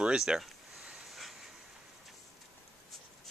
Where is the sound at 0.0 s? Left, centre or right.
Centre.